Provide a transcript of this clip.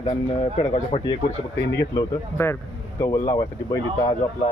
मैदान पेडगावच्या फाटी एक वर्ष फक्त यांनी घेतलं होतं. कवल लावायसाठी बैल इथं आज आपला.